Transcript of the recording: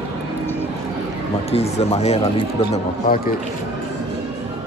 My keys is in my hand. I need to put them in my pocket.